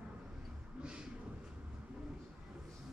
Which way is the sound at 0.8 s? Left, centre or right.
Centre.